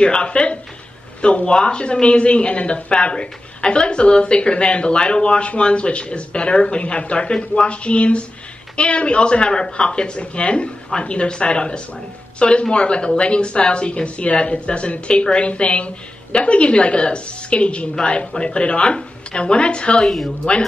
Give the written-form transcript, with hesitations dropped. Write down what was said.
Your outfit. The wash is amazing, and then the fabric. I feel like it's a little thicker than the lighter wash ones, which is better when you have darker wash jeans. And we also have our pockets again on either side on this one. So it is more of like a legging style, so you can see that it doesn't taper anything. It definitely gives me like a skinny jean vibe when I put it on. And when I tell you, when